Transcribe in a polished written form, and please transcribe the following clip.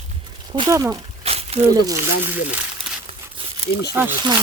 Bu da mı öyle O da ondan bilemem. Enişte. Açma.